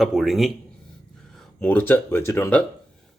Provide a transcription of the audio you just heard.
പുഴുങ്ങി മുറിച്ച് വെച്ചിട്ടുണ്ട്.